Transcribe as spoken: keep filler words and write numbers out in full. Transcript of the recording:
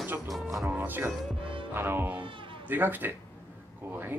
ちょっとあの足があのでかくてこう。